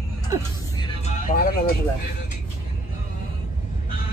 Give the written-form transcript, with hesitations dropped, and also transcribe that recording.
പാലം നല്ല.